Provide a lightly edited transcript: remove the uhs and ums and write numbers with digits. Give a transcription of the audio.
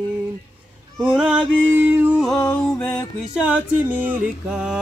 Unabii huo umekwisha timilika.